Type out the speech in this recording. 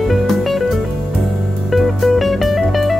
(no speech)